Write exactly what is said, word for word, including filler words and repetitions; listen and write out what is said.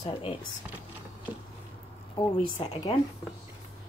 So it's all reset again.